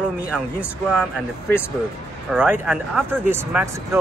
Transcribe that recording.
Follow me on Instagram and Facebook. Alright, and after this Mexico